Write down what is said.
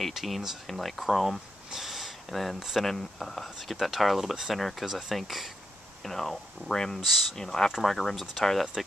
18s in like chrome, and then thinning to get that tire a little bit thinner, because I think, you know, rims, you know, aftermarket rims with the tire that thick.